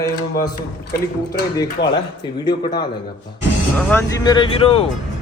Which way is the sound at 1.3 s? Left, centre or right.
Centre.